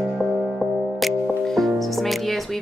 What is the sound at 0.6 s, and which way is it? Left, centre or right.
Music, centre.